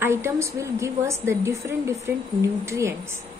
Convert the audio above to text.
Items will give us the different, different nutrients.